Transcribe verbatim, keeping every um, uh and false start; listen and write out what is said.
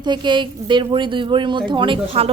থেকে দেড় ভরি দুই ভরির মধ্যে অনেক ভালো।